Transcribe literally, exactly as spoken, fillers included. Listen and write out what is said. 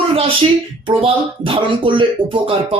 রাশি প্রবাল ধারণ করলে উপকার পাবে?